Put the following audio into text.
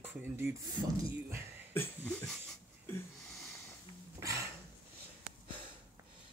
Quinn, dude, fuck you.